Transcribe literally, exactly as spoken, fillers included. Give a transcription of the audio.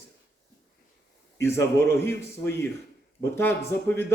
І за ворогів своїх, бо так заповідав.